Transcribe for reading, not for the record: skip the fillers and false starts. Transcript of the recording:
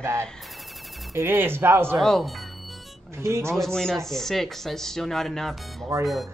Bad. It is Bowser. Oh. Peach Rosalina 6. That's still not enough. Mario.